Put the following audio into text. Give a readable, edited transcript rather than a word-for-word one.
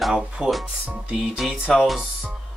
I'll put the details